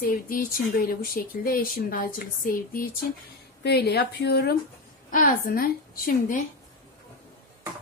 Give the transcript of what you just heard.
Sevdiği için böyle bu şekilde, eşim de acılı sevdiği için böyle yapıyorum. Ağzını şimdi.